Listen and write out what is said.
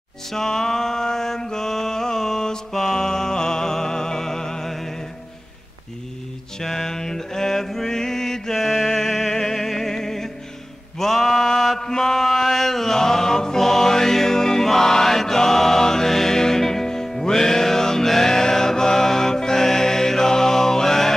Time goes by each and every day, but my love for you, my darling, will never fade away.